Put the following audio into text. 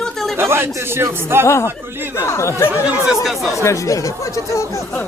Давайте ще встанемо на коліна, щоб він це сказав. Скажіть.